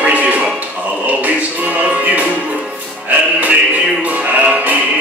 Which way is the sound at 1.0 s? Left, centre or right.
Right.